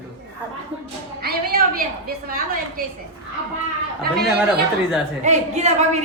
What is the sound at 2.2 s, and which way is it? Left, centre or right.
Speech, right.